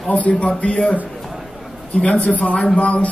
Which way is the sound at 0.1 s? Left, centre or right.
Left.